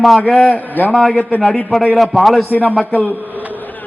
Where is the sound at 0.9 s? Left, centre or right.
Centre.